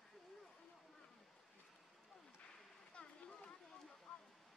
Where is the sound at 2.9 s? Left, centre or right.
Left.